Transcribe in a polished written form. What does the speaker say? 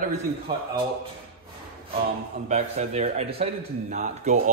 Everything cut out on the back side there. I decided to not go